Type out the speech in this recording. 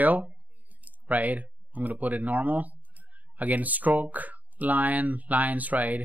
Right? I'm going to put it normal. Again, stroke, line, lines, right?